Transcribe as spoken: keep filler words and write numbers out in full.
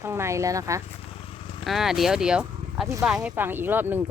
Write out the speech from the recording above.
ข้างในแล้วนะคะ อ่า เดี๋ยวเดี๋ยวอธิบายให้ฟังอีกรอบหนึ่ง